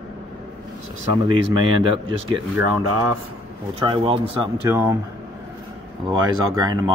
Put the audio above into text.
So some of these may end up just getting ground off. We'll try welding something to them. Otherwise, I'll grind them